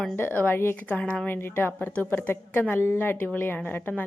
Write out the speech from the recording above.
ഉണ്ട് വഴിയൊക്കെ കാണാൻ വേണ്ടിയിട്ട് അപ്പുറത്തും ഇപ്പുറത്തൊക്കെ നല്ല അടിപൊളിയാണ് കേട്ടോ.